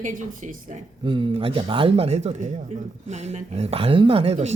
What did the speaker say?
해줄 수 있어요. 아니, 말만 해도 돼요. 말만 해. 네, 말만 해도.